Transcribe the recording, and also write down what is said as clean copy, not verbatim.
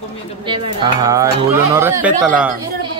De verdad. Ajá, Julio no respeta la...